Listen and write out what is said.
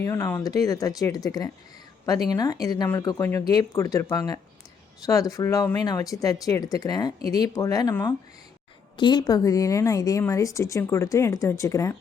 நான் வந்துட்டு இதை தச்சு எடுத்துக்கிறேன். பார்த்திங்கன்னா இது நம்மளுக்கு கொஞ்சம் கேப் கொடுத்துருப்பாங்க. ஸோ அது ஃபுல்லாகவுமே நான் வச்சு தச்சு எடுத்துக்கிறேன். இதே போல் நம்ம கீழ்ப்பகுதியிலே நான் இதே மாதிரி ஸ்டிச்சிங் கொடுத்து எடுத்து வச்சுக்கிறேன்.